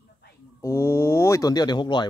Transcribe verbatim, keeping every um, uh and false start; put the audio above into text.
โอ้ยต้นเดียวได้หกร้อย